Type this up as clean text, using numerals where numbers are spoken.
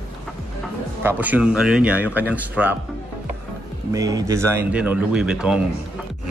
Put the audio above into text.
Tapos yung ano niya, yung kanyang strap, may design din, oh, Louis Vuitton.